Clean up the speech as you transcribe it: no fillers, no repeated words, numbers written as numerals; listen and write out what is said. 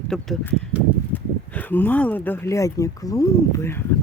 Тобто малодоглядні клумби.